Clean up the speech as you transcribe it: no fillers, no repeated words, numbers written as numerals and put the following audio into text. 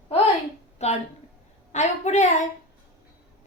ওই কান, আয় উপরে আয়।